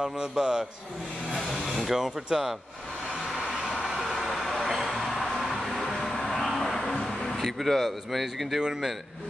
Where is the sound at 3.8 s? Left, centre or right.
Centre.